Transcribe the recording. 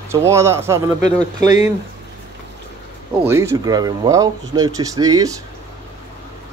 So while that's having a bit of a clean, oh, these are growing well. Just notice these.